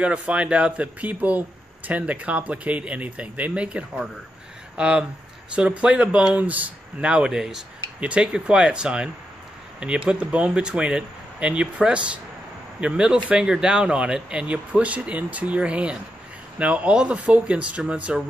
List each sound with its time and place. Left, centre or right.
0.0 s speech: centre